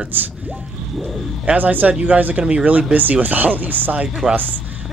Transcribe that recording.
As I said, you guys are going to be really busy with all these side quests.